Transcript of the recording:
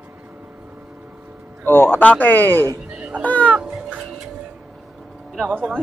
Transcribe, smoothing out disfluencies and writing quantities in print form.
Oh, atake! Attack!